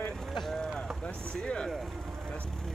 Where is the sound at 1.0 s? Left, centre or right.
Left.